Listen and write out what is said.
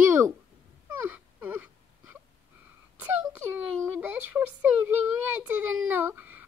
You. Thank you, Rainbow Dash, for saving me. I didn't know.